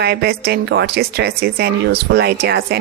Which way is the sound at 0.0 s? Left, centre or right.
Right.